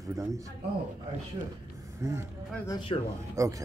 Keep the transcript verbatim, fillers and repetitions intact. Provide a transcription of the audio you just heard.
For Dummies? Oh, I should. Yeah. All right, that's your line. Okay.